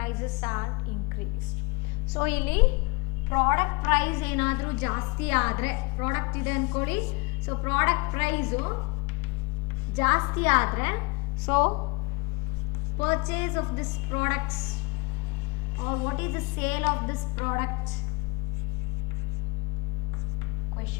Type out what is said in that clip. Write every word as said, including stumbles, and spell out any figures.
Prices are increased. So ಇಲ್ಲಿ product price ಏನಾದರೂ ಜಾಸ್ತಿ ಆದರೆ, ಪ್ರಾಡಕ್ಟ್ ಇದೆ ಅಂದ್ಕೊಳ್ಳಿ, so product price ಜಾಸ್ತಿ ಆದರೆ, so purchase of this products or what is the sale of this product? Question.